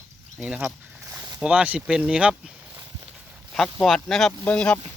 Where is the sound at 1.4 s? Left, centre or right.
Centre.